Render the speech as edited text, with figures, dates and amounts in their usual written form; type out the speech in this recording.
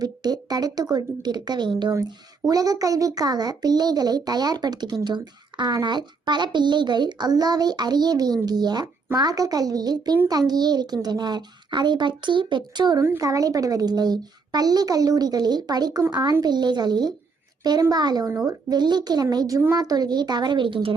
விட்டு தடுத்து கொண்டிருக்க வேண்டும். உலக கல்விக்காக பிள்ளைகளை தயார்படுத்துகின்றோம். ஆனால் பல பிள்ளைகள் அல்லாஹ்வை அறிய வேண்டிய மார்க்க கல்வியில் பின்தங்கியே இருக்கின்றனர். அதை பற்றி பெற்றோரும் கவலைப்படுவதில்லை. பள்ளி கல்லூரிகளில் படிக்கும் ஆண் பிள்ளைகளில் பெரும்பாலானோர் வெள்ளிக்கிழமை ஜும்மா தொழுகையை தவற விடுகின்றனர்.